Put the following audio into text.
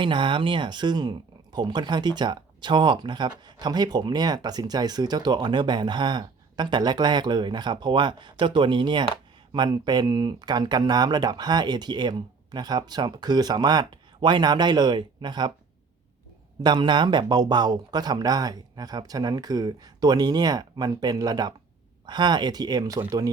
น้ำเนี่ยซึ่งผมค่อนข้างที่จะชอบนะครับทำให้ผมเนี่ยตัดสินใจซื้อเจ้าตัว Honor Band 5 ตั้งแต่แรก ๆ เลยนะครับ เพราะว่าเจ้าตัวนี้เนี่ยมันเป็นการกันน้ำระดับ 5 ATM นะครับคือสามารถว่ายน้ำได้เลยนะครับ ดำน้ำแบบเบาๆก็ทำได้นะครับ ฉะนั้นคือตัวนี้เนี่ยมันเป็นระดับ 5 ATM ส่วนตัวนี้